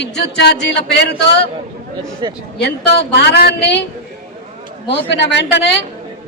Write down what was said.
విద్యుత్ ఛార్జీల పేరుతో ఎంతో భారాన్ని మోపిన వెంటనే.